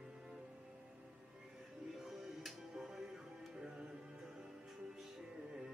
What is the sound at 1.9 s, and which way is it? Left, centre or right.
Music, centre.